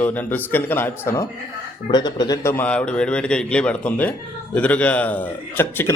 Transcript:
నేను రిస్క్ ఎందుకని ఆపేసాను. ఇప్పుడైతే ప్రజెంట్ మా ఆవిడ వేడివేడిగా ఇడ్లీ పెడుతుంది. ఎదురుగా చక్ చికెన్.